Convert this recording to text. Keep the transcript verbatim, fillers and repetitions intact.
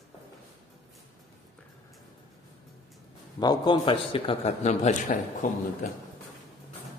Балкон почти как одна большая комната.